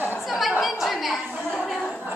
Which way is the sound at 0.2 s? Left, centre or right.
Centre.